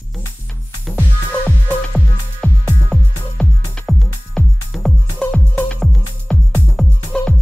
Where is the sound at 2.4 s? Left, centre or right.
Centre.